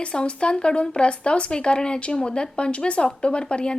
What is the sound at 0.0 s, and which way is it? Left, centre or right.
A woman's voice, left.